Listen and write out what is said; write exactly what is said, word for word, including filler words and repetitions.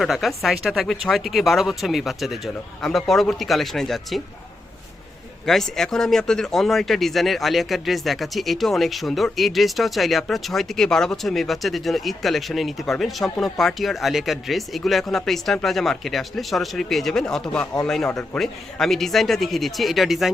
টাকা। সাইজটা থাকবে ছয় থেকে বারো বছর মেয়ে বাচ্চাদের জন্য। আমরা পরবর্তী কালেকশনে যাচ্ছি। গাইস, এখন আমি আপনাদের অন্য একটা ডিজাইনের আলিয়া কাট ড্রেস দেখাচ্ছি। এটাও অনেক সুন্দর। এই ড্রেসটাও চাইলে আপনারা ছয় থেকে বারো বছর মেয়ে বাচ্চাদের জন্য ঈদ কালেকশনে নিতে পারবেন। সম্পূর্ণ পার্টি আর আলিয়া কাট ড্রেস। এগুলো এখন আপনার ইস্টার্ন প্লাজা মার্কেটে আসলে সরাসরি পেয়ে যাবেন অথবা অনলাইনে অর্ডার করে। আমি ডিজাইনটা দেখিয়ে দিচ্ছি। এটা ডিজাইন।